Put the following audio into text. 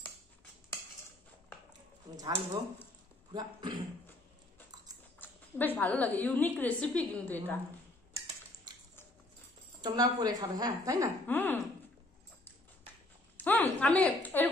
ঝাল গো পুরা। বেশ ভালো লাগে, ইউনিক রেসিপি কিন্তু এটা। তোমরাও করে খাবে, হ্যাঁ তাই না? হুম হুম আমি।